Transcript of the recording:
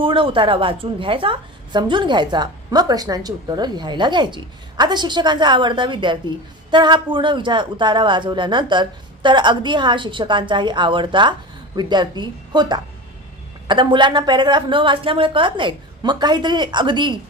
पूर्ण उतारा वाचून घ्यायचा, समजून घ्यायचा, मग प्रश्नांची उत्तरं लिहायला घ्यायची. आता शिक्षकांचा आवडता विद्यार्थी, तर हा पूर्ण उतारा वाचवल्यानंतर तर अगदी हा शिक्षकांचाही आवडता विद्यार्थी होता. आता मुलांना पॅरेग्राफ न वाचल्यामुळे कळत नाहीत, मग काहीतरी अगदी.